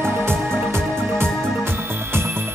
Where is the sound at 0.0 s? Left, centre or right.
Right.